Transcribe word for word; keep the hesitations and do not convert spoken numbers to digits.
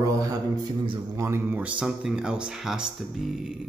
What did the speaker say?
We're all having feelings of wanting more. Something else has to be.